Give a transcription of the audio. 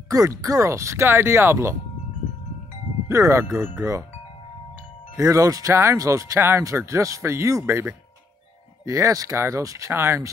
Good girl, Sky Diablo. You're a good girl. Hear those chimes? Those chimes are just for you, baby. Yes, Sky, those chimes.